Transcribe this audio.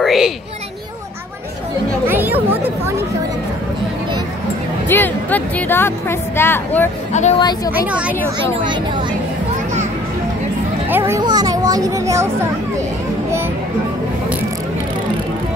I need to hold the phone and show them something. But do not press that, or otherwise you'll make the video go away. I know. Everyone, I want you to know something.